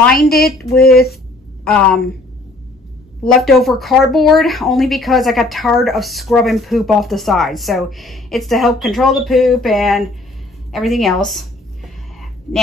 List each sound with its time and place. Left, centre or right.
0.7 s speech: left
1.6 s a woman's voice: centre
3.3 s speech: centre